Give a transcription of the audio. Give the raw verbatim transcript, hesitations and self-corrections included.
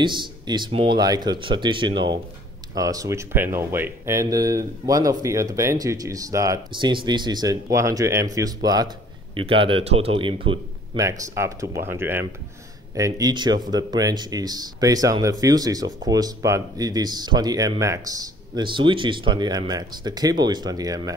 This is more like a traditional uh, switch panel way. And uh, one of the advantages is that since this is a one hundred amp fuse block, you got a total input max up to one hundred amp. And each of the branch is based on the fuses, of course, but it is twenty amp max. The switch is twenty amp max, the cable is twenty amp max.